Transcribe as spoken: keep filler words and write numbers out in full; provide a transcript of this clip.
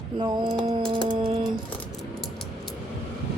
Noong.